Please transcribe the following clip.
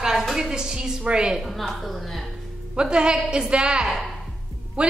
Guys, look at this cheese spread. I'm not feeling that. What the heck is that? What